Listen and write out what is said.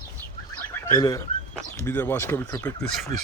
Hele bir de başka bir köpekle çiftleş.